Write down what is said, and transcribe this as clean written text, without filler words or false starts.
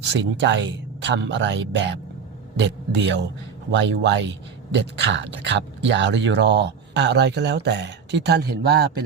สินใจทำอะไรแบบ เด็ดเดี่ยว ไวๆเด็ดขาดนะครับ อย่ารีรอ อะไรก็แล้วแต่ที่ท่านเห็นว่าเป็น